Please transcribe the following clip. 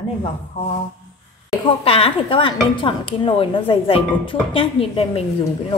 Này vào kho. Để kho cá thì các bạn nên chọn cái nồi nó dày dày một chút nhé. Như đây mình dùng cái nồi.